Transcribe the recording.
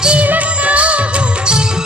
விளக்காகும்.